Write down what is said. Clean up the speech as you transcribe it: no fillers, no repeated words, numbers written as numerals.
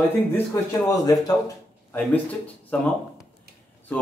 I think this question was left out. I missed it somehow. So